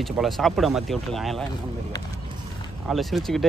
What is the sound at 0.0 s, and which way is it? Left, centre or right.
Speech, centre.